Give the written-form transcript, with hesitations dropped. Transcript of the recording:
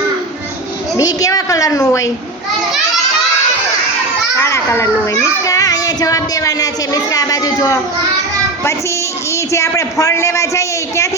બી કેવા કલરનું હોય? કાળા કલરનું હોય. મિશ્કા, અહીંયા જવાબ દેવાના છે. મિશ્કા, આ બાજુ જો. પછી ઈ જે આપણે ફળ લેવા જઈએ એ ક્યાંથી?